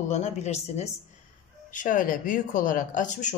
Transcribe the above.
Kullanabilirsiniz. Şöyle büyük olarak açmış.